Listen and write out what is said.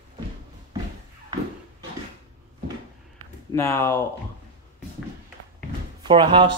Now, for a house